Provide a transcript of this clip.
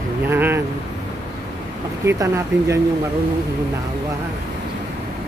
Ayan. Makikita natin dyan yung marunong umunawa.